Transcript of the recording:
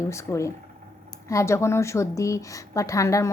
Use করি। আর যখন ওর সর্দি বা ঠান্ডার।